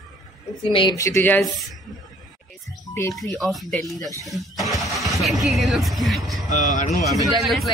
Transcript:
You see my Kshitija's day 3 of Delhi Darshan. Keegan looks cute. I don't know. Kshitija looks like.